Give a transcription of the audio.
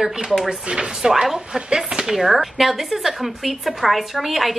People received. So I will put this here. Now this is a complete surprise for me. I